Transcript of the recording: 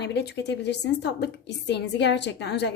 Bile tüketebilirsiniz. Tatlı isteğinizi gerçekten özellikle.